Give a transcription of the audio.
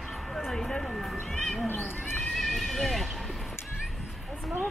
いろいろなんですね。で、スマホ。